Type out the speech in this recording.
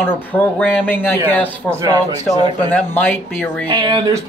Programming, I guess, for folks to open. That might be a reason. And there's